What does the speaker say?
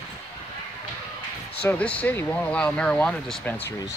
So this city won't allow marijuana dispensaries.